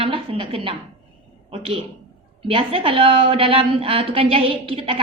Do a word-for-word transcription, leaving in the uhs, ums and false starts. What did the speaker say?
Lah, sengat keenam. Okey. Biasa kalau dalam uh, tukang jahit, kita tak akan